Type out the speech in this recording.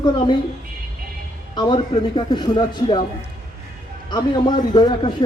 আমি আমার প্রেমিকাকে শোনাচ্ছিলাম, আমি আমার হৃদয় আকাশে।